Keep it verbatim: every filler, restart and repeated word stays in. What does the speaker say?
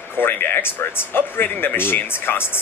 According to experts, upgrading the machines costs.